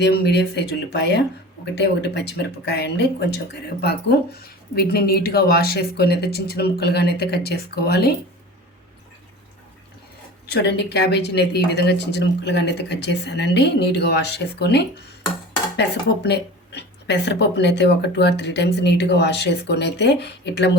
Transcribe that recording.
ఇదేమో medium size ఉల్లిపాయ, ఒకటి పచ్చిమిరపకాయ అండి, కొంచెం కరివేపాకు. వీటిని నీట్గా వాష్ చేసుకొని అయితే చిన్న చిన్న ముక్కలుగానైతే కట్ చేసుకోవాలి. చూడండి, క్యాబేజీని అయితే ఈ విధంగా చిన్న చిన్న ముక్కలుగానైతే కట్ చేశానండి. నీట్గా వాష్ చేసుకొని పెసరపప్పుని అయితే ఒక 2 or 3 times నీట్గా వాష్ చేసుకొని అయితే ఇట్లా.